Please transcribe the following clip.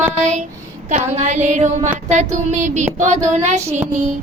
কাঙালেরও মাতা তুমি বিপদ নাশিনী।